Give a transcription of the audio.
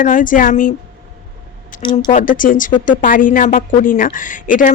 নয় যে আমি পর্দা চেঞ্জ করতে পারি না বা করি না, এটার।